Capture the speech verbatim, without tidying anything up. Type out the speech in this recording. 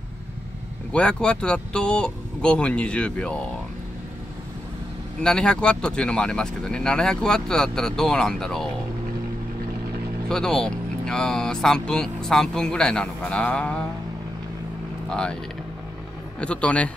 ごひゃくワットだとごふんにじゅうびょう。ななひゃくワットっていうのもありますけどね、ななひゃくワットだったらどうなんだろう。それでも、あさんぷん、さんぷんぐらいなのかな。はい。ちょっとね、